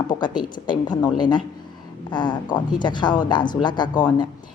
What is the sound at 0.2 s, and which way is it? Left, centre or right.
Speech, centre.